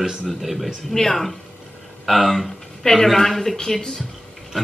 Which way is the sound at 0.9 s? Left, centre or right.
Centre.